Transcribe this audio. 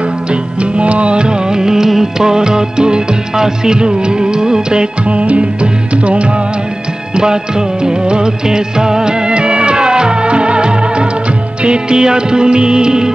মৰণ পৰতো আছিলো দেখোন তোমাৰ বাটকে চাই, তেতিয়া তুমি।